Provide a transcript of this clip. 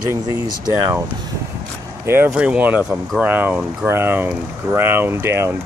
These down. Every one of them ground, ground, ground down.